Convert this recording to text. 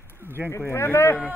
Dziękujemy. Dziękujemy.